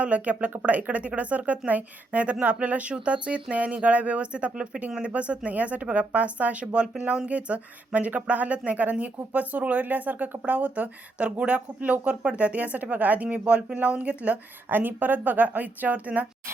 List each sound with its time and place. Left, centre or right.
0.0 s speech: right
14.7 s speech: right